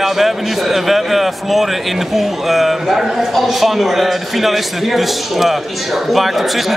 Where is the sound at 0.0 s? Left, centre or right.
Centre.